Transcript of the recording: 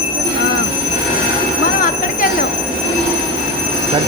మనం అక్కడికి వెళ్ళాం.